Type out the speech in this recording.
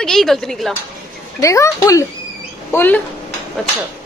यही गलत निकला। देखा, पुल पुल। अच्छा।